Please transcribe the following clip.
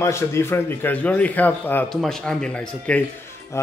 Much difference because you already have too much ambient lights, okay?